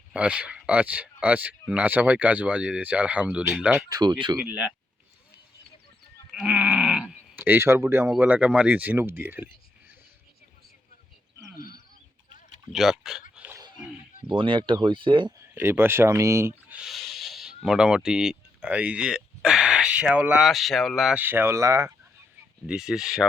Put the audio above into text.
আজ আজ আজ নাচা ভাই কাজ বাজিয়ে দিয়েছে, আলহামদুলিল্লাহ। থু থু। এই সরবটি আমাকে এলাকা মারি ঝিনুক দিয়ে খালি। যাক, বনি একটা হয়েছে। এই পাশে আমি মোটামুটি এই যে শ্যাওলা শ্যাওলা শ্যাওলা, this is.